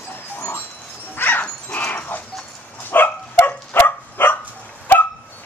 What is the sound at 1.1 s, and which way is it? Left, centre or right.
Dog, left.